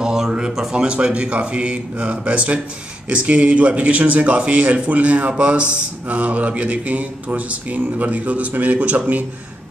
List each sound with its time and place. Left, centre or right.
0.0 s mantra: centre; by 9.2 s right